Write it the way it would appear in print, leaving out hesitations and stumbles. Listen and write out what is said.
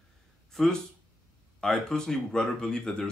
First, I personally would rather believe that there's